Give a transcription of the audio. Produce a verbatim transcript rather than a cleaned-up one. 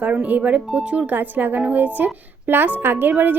কারণ এবারে প্রচুর গাছ লাগানো হয়েছে, প্লাস আগের বারে।